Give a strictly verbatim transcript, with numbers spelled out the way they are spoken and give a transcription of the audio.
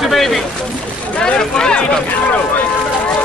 Baby.